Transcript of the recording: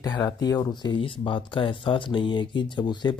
ठहराती है और उसे इस बात का एहसास नहीं है कि जब उसे।